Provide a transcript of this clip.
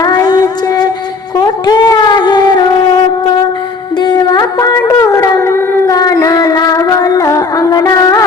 आईचे कोठे आहे रोप? देवा पांडुरंगान लावलं अंगणा.